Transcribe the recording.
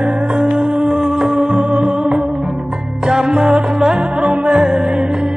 ចាំមើលផ្លូវព្រំវេលា។